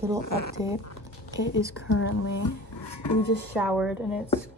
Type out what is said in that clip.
Little update. It is currently, we just showered and it's